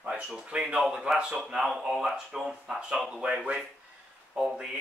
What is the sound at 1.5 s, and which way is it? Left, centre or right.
Speech, centre.